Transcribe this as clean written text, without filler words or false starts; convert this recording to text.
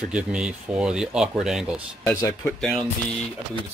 Forgive me for the awkward angles. As I put down the, I believe it's